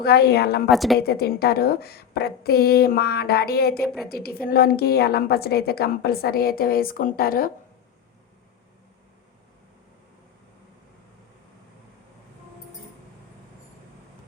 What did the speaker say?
ఈ అల్లం పచ్చడి అయితే తింటారు. మా డాడీ అయితే ప్రతి టిఫిన్లోనికి ఈ అల్లం పచ్చడి అయితే కంపల్సరీ అయితే వేసుకుంటారు.